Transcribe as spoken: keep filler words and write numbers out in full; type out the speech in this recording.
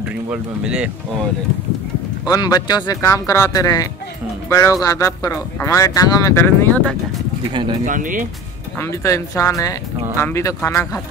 Dream world में मिले और उन बच्चों से काम कराते रहे, बड़ों का अदब करो। हमारे टांगों में दर्द नहीं होता क्या? दिखाएं। हम भी तो इंसान हैं, हम भी तो खाना खाते।